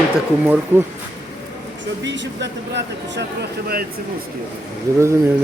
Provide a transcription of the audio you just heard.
Таку морку. Що більше будете брати, то ще трохи навіть ціну скину. Зрозумів.